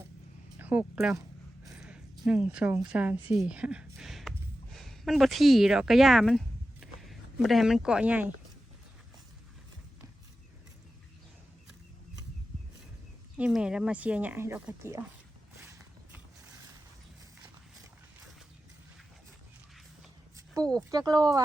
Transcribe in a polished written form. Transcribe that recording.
หกแล้ว หนึ่ง สอง สาม สี่ ห้า มันบ่ถี่ดอกกะย่ามัน บ่ได้ให้มันเกาะใหญ่ อีแม่แล้วมาเสียหญ้าให้ดอกกระเจียว ปลูกจักโลวะ